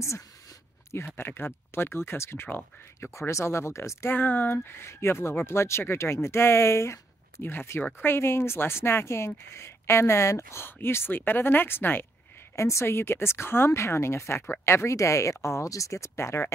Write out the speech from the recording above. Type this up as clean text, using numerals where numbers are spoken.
You have better blood glucose control. Your cortisol level goes down. You have lower blood sugar during the day. You have fewer cravings, less snacking, and then you sleep better the next night. And so you get this compounding effect where every day it all just gets better.